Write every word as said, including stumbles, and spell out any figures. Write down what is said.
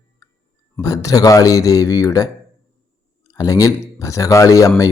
ഭദ്രകാളി ദേവിയുടെ അല്ലെങ്കിൽ ഭദ്രകാളി അമ്മ.